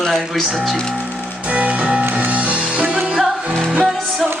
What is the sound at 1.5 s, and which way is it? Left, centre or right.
Music, right.